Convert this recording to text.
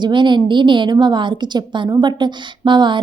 నిజమేనండి, నేను మా వారికి చెప్పాను. బట్ మా వారు.